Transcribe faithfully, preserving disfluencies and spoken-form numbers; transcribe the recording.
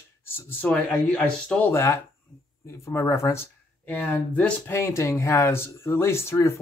So, so I, I, I stole that for my reference. And this painting has at least three or four.